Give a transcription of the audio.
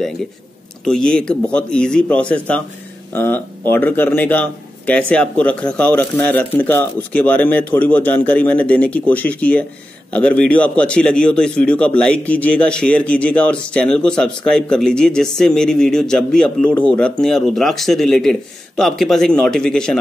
जाएंगे। तो ये एक बहुत इजी प्रोसेस था ऑर्डर करने का। कैसे आपको रख रखाव रखना है रत्न का, उसके बारे में थोड़ी बहुत जानकारी मैंने देने की कोशिश की है। अगर वीडियो आपको अच्छी लगी हो तो इस वीडियो को आप लाइक कीजिएगा, शेयर कीजिएगा और इस चैनल को सब्सक्राइब कर लीजिए, जिससे मेरी वीडियो जब भी अपलोड हो रत्न या रुद्राक्ष से रिलेटेड तो आपके पास एक नोटिफिकेशन।